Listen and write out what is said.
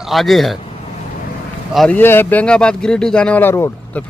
आगे है। और ये है बेंगाबाद गिरिडीह जाने वाला रोड। तो।